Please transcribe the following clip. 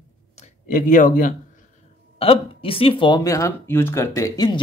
एक ये हो गया। अब इसी फॉर्म में हम यूज करते हैं इन।